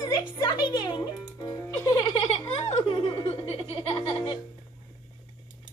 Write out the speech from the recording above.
Is exciting!